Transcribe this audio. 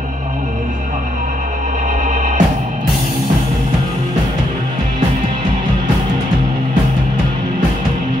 Always running.